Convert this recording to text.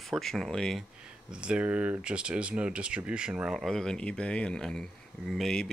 Unfortunately, there just is no distribution route other than eBay and maybe.